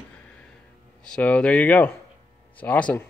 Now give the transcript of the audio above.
So there you go. It's awesome.